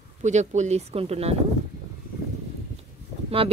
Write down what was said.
పూజకు పూలు తీసుకుంటున్నాను. మా.